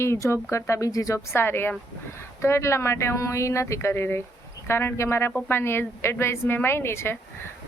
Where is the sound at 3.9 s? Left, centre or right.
Left.